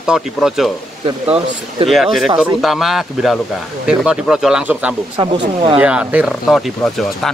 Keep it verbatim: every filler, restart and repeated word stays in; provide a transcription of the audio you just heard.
Tirtodiprojo. Tirto, Tirto Ya, Direktur Spasi. Utama Gembira Loka. Tirtodiprojo langsung sambung. Sambung semua. Ya, Tirtodiprojo.